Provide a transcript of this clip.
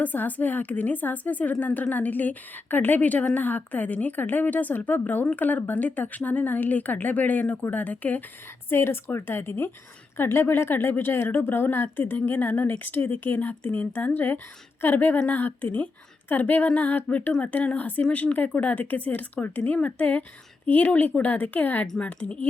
ಸಾಸಿವೆ ಹಾಕಿದ್ದೀನಿ. ಸಾಸಿವೆ ಸಿಡಿದ ನಂತರ ನಾನಿಲ್ಲಿ ಕಡಲೆ ಬೀಜವನ್ನು ಹಾಕ್ತಾಯಿದ್ದೀನಿ. ಕಡಲೆ ಬೀಜ ಸ್ವಲ್ಪ ಬ್ರೌನ್ ಕಲರ್ ಬಂದಿದ ತಕ್ಷಣವೇ ನಾನಿಲ್ಲಿ ಕಡಲೆಬೇಳೆಯನ್ನು ಕೂಡ ಅದಕ್ಕೆ ಸೇರಿಸ್ಕೊಳ್ತಾ ಇದ್ದೀನಿ. ಕಡಲೆಬೇಳೆ ಕಡಲೆ ಬೀಜ ಎರಡು ಬ್ರೌನ್ ಆಗ್ತಿದ್ದಂಗೆ ನಾನು ನೆಕ್ಸ್ಟ್ ಇದಕ್ಕೆ ಏನು ಹಾಕ್ತೀನಿ ಅಂತ ಅಂದರೆ ಕರಿಬೇವನ್ನು ಹಾಕ್ತೀನಿ. ಕರಿಬೇವನ್ನು ಹಾಕಿಬಿಟ್ಟು ಮತ್ತು ನಾನು ಹಸಿಮೆಣಸಿನ್ಕಾಯಿ ಕೂಡ ಅದಕ್ಕೆ ಸೇರಿಸ್ಕೊಳ್ತೀನಿ. ಮತ್ತು ಈರುಳ್ಳಿ ಕೂಡ ಅದಕ್ಕೆ ಆ್ಯಡ್ ಮಾಡ್ತೀನಿ.